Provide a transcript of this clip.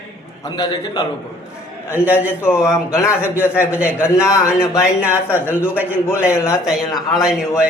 અંદાજે કેટલા લોકો? અંદાજે તો આમ ઘણા સભ્યો થાય, બધા ઘરના અને બહારના હતા. ધંધુકાજીને બોલાવેલા હતા, એના હાળાની હોય.